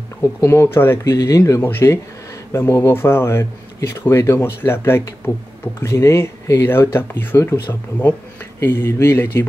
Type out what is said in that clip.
Au moment de faire la cuisine, de manger, ben, mon beau-frère, il se trouvait devant la plaque pour cuisiner et la hotte a pris feu tout simplement. Et lui, il a été